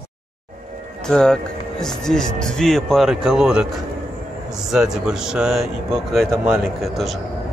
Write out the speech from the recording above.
Так, здесь две пары колодок. Сзади большая и какая-то маленькая тоже.